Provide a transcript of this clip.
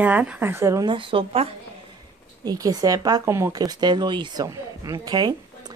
A hacer una sopa y que sepa como que usted lo hizo, ¿ok?